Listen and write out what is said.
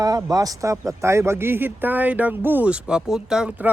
Bus stop at tayo maghihintay ng bus papuntang.